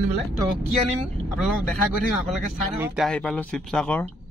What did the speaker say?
আনিবলৈ। তো কি আনিম আপোনালোকক দেখাই গৈ থাকিম, আগলৈকে চাই। আমি এতিয়া আহি পালোঁ শিৱসাগৰ।